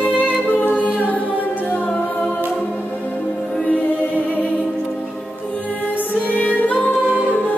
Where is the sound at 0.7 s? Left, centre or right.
Left.